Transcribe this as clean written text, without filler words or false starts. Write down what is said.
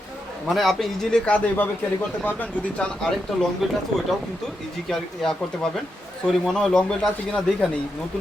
মানে আপনি ইজিলি কাঁধে এইভাবে ক্যারি করতে পারবেন। যদি চান আরেকটা লং বেল্ট আছে, ওইটাও কিন্তু ইজি ক্যারি করতে পারবেন। সরি, মনে হয় লং বেল্ট আছে কিনা দেখে নেই, নতুন।